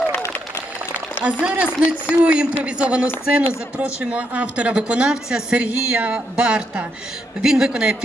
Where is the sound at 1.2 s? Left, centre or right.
Right.